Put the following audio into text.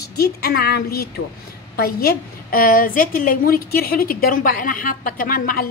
جديد أنا عامليته. طيب زيت الليمون كتير حلو، تقدرون بقى أنا حاطه كمان مع.